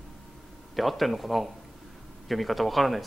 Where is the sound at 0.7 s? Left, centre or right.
Centre.